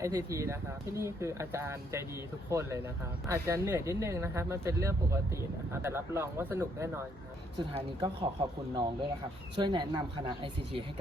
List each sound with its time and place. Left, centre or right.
0.0 s speech: centre